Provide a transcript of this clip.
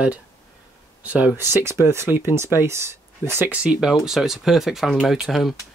Bed. So 6 berth sleeping space with 6 seat belts, so it's a perfect family motorhome.